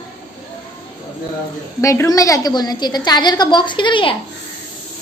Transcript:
Bedroom में जाके बोलना चाहिए था. चार्जर का बॉक्स किधर गया?